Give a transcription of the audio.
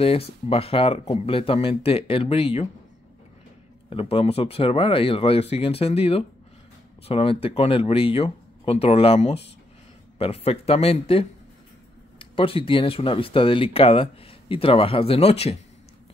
Bajar completamente el brillo. Lo podemos observar, ahí el radio sigue encendido. Solamente con el brillo controlamos perfectamente, por si tienes una vista delicada y trabajas de noche.